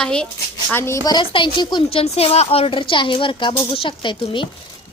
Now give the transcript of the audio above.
आहे आणि बऱ्याच त्यांची कुंचन सेवा ऑर्डरची आहे बरं का, बघू शकताय तुम्ही.